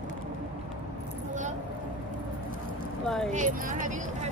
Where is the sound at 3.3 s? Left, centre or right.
Right.